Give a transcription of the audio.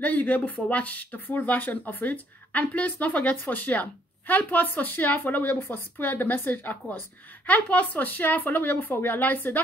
Lɛ yu go ebul fɔ wach the full version of it. And please don't forget fɔ share. Ɛp ɔs fɔ share fɔ lɛ wi ebul fɔ spread the message across. Ɛp ɔs fɔ share fɔ lɛ wi ebul fɔ rialize se da